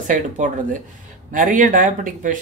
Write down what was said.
Side போடுறது. நிறைய diabetic patient.